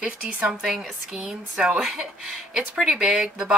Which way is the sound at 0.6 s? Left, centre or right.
Centre.